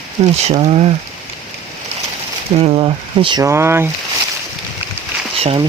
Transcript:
ไม่ใช่ ไม่ใช่ ไม่ใช่ไม่ใช่